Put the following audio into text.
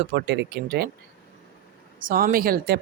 போட்டிருக்கின்றேன். சுவாமிகள்.